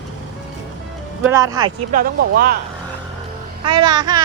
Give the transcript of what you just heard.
เวลาถ่ายคลิปเราต้องบอกว่า ให้ละ